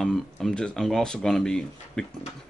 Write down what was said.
I'm also going to be.